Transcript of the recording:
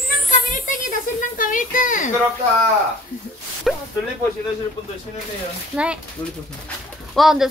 신랑감 1등이다, 신랑감 1등. 부끄럽다. 슬리퍼 신으실 분들 신으세요. 네. 와, 근데.